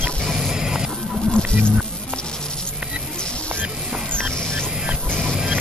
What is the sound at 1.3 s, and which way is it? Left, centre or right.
Music, left.